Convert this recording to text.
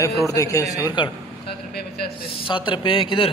Fruit देखें, सब्र कर। 7 रुपये 50 पैसे। 7 रुपये किधर?